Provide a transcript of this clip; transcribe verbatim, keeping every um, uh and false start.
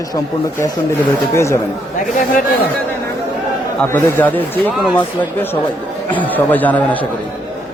সম্পূর্ণ cash on ডেলিভারিতে পেয়ে যাবেন। আপনাদের যাদের যে কোনো মাছ লাগবে সবাই সবাই জানাবেন আশা করি।